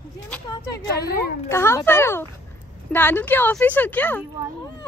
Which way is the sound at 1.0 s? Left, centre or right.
Left.